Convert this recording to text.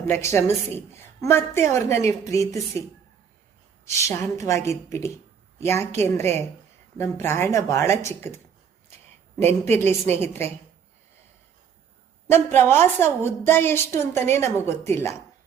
ಅವ್ರನ್ನ ಕ್ಷಮಿಸಿ, ಮತ್ತೆ ಅವ್ರನ್ನ ನೀವು ಪ್ರೀತಿಸಿ, ಶಾಂತವಾಗಿದ್ಬಿಡಿ. ಯಾಕೆ ಅಂದರೆ ನಮ್ಮ ಪ್ರಯಾಣ ಭಾಳ ಚಿಕ್ಕದು. ನೆನಪಿರಲಿ ಸ್ನೇಹಿತರೆ, ನಮ್ಮ ಪ್ರವಾಸ ಉದ್ದ ಎಷ್ಟು ಅಂತಲೇ ನಮಗೆ ಗೊತ್ತಿಲ್ಲ.